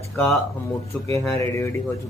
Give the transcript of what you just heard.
का हम उठ चुके हैं, रेडी वेडी हो चुके।